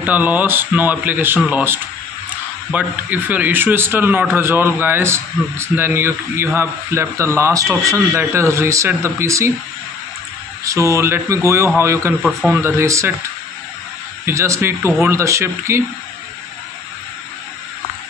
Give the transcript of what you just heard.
Lost, no application lost. But if your issue is still not resolved guys, then you have left the last option, that is reset the PC. So let me go you how you can perform the reset. You just need to hold the shift key.